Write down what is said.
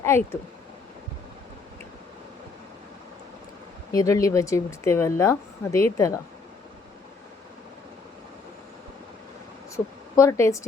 ಆಯಿತು. ಈರುಳ್ಳಿ ಬಜ್ಜಿ ಬಿಡ್ತೇವಲ್ಲ, ಅದೇ ಥರ ಸೂಪರ್ ಟೇಸ್ಟಿ.